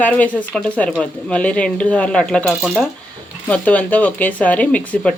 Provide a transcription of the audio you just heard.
వేసేసుకుంటే సరిపోద్ది. మళ్ళీ 2 సార్లు అట్లా కాకుండా మొత్తం అంతా ఒకేసారి మిక్సీ.